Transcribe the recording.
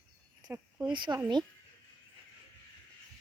कुळस्वामी.